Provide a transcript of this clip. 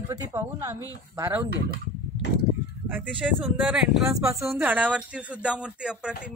गणपती पाहून आम्ही भारावून गेलो. अतिशय सुंदर एंट्रन्स पासून झाडावरची सुद्धा मूर्ती अप्रतिम.